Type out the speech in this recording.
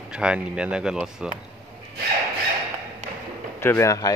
拆里面那个螺丝，这边还。